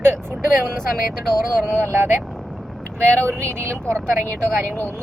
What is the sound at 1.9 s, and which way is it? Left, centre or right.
Speech, right.